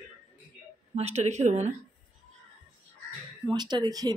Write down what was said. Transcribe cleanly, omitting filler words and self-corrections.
মাছটা রেখে দেবো না, মাছটা রেখে।